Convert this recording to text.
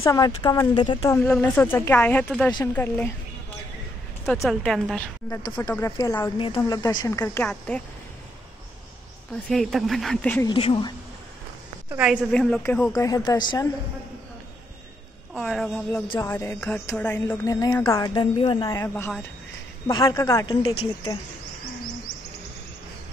समर्थ का मंदिर है, तो हम लोग ने सोचा कि आए हैं तो दर्शन कर लें, तो चलते हैं अंदर। अंदर तो फोटोग्राफी अलाउड नहीं है, तो हम लोग दर्शन करके आते हैं, बस यहीं तक बनाते वीडियो। तो गाइस अभी हम लोग के हो गए हैं दर्शन और अब हम लोग जा रहे हैं घर। थोड़ा इन लोग ने ना यहाँ गार्डन भी बनाया है, बाहर का गार्डन देख लेते हैं।